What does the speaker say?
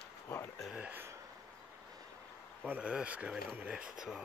What on earth? What on earth's going on with this at all?